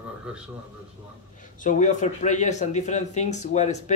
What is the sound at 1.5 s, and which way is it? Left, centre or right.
Speech, left.